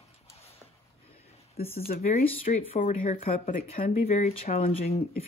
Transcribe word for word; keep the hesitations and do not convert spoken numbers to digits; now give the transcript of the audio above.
This is a very straightforward haircut, but it can be very challenging if